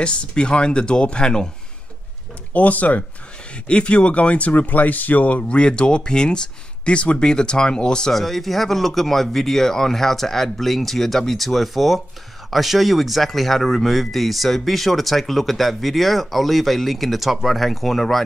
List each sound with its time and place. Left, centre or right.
0.0 s speech: left
2.5 s speech: left; by 8.1 s centre
8.1 s speech: centre